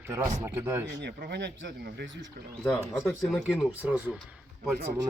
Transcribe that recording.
Ти раз накидаєш. Не, проганять обязательно, грязюшка. Да, а так ти накинув сразу пальцем.